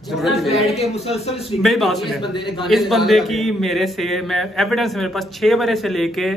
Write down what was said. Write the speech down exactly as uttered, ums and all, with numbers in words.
बैठ के मुसलसल मेरी बात सुने, इस बंदे की मेरे से मैं एविडेंस मेरे पास छह बजे से लेके।